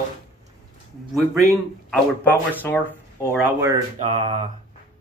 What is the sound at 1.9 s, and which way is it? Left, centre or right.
Speech, centre.